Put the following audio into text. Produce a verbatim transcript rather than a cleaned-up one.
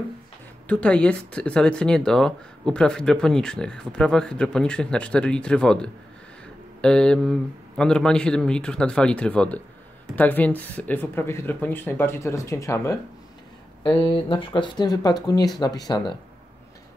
Tutaj jest zalecenie do upraw hydroponicznych. W uprawach hydroponicznych na cztery litry wody. A normalnie siedem mililitrów na dwa litry wody. Tak więc w uprawie hydroponicznej bardziej to rozcieńczamy. Na przykład w tym wypadku nie jest to napisane.